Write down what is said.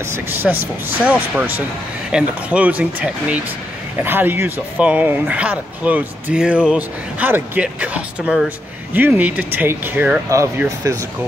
A successful salesperson and the closing techniques and how to use a phone, how to close deals, how to get customers, you need to take care of your physical.